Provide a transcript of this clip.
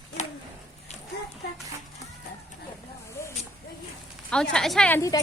เอาใช่ใช่อันที่